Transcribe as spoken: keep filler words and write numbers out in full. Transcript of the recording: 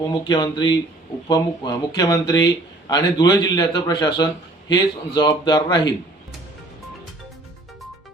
उपमुख्यमंत्री, उपमुख मुख्यमंत्री आणि धुळे जिल्ह्याचं प्रशासन हेच जबाबदार राहील.